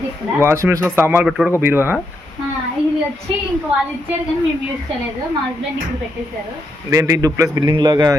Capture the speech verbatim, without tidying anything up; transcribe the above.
ఇక్కడ. Washing machine సామాన్లు పెట్టుకోవడానికి ఒక బీరువానా? ఆ, ఇది వచ్చి ఇంక వాళ్ళు ఇచ్చారు కానీ మేము యూజ్ చేయలేదు. మా హస్బెండ్ ఇక్కడ పెట్టేశారు. ఇదేంటి, డూప్లెక్స్ బిల్డింగ్ లాగా?